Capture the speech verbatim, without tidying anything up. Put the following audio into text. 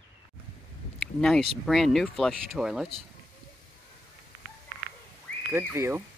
Nice brand new flush toilets. Good view.